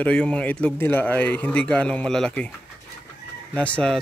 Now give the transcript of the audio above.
Pero yung mga itlog nila ay hindi gaanong malalaki. Nasa